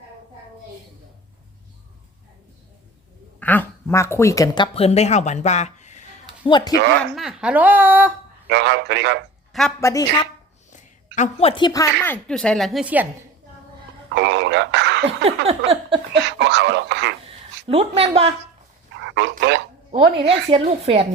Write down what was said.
เอามาคุยกันกับเพิ่นได้เฮาบันว่า งวดที่ผ่านมาฮัลโหล นะครับ สวัสดีครับ ครับสวัสดีครับ เอางวดที่ผ่านมาอยู่ไสล่ะเฮือเชียน ผมโมโหนะ มาเขาหรอก หลุดแม่นบ่ หลุดเลย โอ้นี่เนี่ยเซียนลูกแฝด